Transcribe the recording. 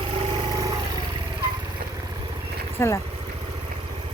चला.